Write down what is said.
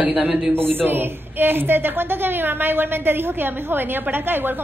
Aquí también estoy un poquito... Sí, te cuento que mi mamá igualmente dijo que ya mi hijo venía para acá, igual.